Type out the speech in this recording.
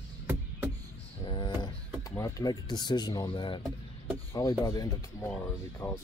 We'll have to make a decision on that probably by the end of tomorrow, because